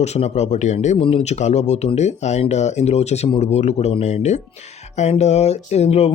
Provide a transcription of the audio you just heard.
ఉన్న ప్రాపర్టీ అండి. ముందు నుంచి కాలువ పోతుంది. అండ్ ఇందులో వచ్చేసి 3 బోర్లు కూడా ఉన్నాయండి. అండ్ ఇందులో